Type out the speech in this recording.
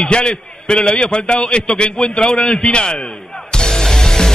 Iniciales, pero le había faltado esto que encuentra ahora en el final.